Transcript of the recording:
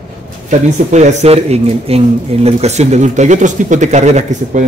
También se puede hacer en la educación de adultos. Hay otros tipos de carreras que se pueden